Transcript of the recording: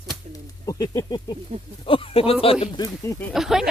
โอ้ยโอ้ย